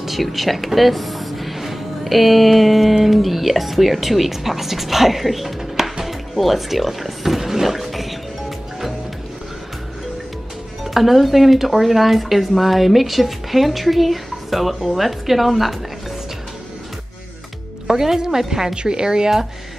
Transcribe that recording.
To check this, and yes, we are 2 weeks past expiry. Let's deal with this milk. Another thing I need to organize is my makeshift pantry, so let's get on that next. Organizing my pantry area